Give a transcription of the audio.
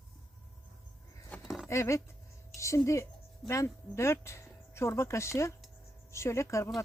Evet. Şimdi ben 4 çorba kaşığı şöyle karbonat.